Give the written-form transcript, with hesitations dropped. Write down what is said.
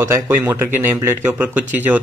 होता है। कोई मोटर के नेम प्लेट के ऊपर कुछ चीज़ें।